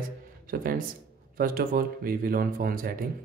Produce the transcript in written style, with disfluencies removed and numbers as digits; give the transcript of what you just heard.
So friends, first of all we will on phone setting.